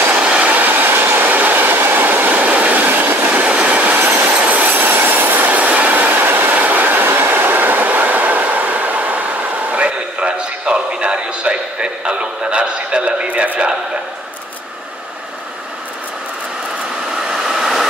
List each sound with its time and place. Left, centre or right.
0.2 s train: right
17.2 s train: centre